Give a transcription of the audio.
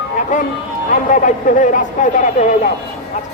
এখন আমরা বাধ্য হয়ে রাস্তায় দাঁড়াতে হলাম।